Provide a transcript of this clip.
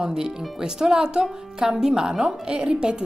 In questo lato, cambi mano e ripeti.